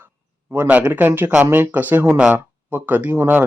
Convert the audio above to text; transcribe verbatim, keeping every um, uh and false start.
व नागरिकांचे कामे कसे होणार व कधी होणार.